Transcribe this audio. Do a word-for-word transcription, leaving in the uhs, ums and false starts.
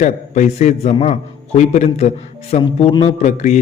पैसे जमा होईपर्यंत संपूर्ण प्रक्रियेची.